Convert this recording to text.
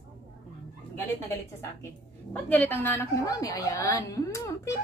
Galit na galit siya sa akin. Ba't galit ang nanak ni Mami? Ayan.